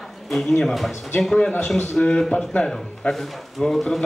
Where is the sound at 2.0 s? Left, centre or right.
Centre.